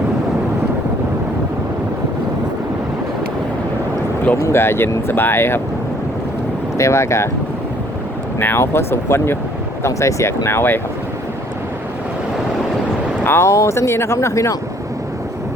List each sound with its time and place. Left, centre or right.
4.4 s speech: left
6.7 s speech: left
8.4 s speech: left
13.2 s speech: left